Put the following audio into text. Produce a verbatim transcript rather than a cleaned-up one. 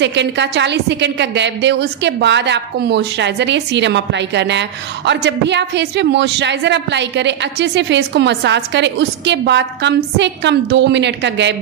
Second का चालीस second का गैप दे, उसके बाद आपको मॉइस्चराइजर या सीरम अप्लाई करना है। और जब भी आप फेस पे मॉइस्चराइजर अप्लाई करें, अच्छे से फेस को मसाज करें, उसके बाद कम से कम दो मिनट का गैप।